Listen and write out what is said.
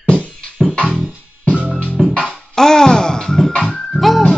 Ah.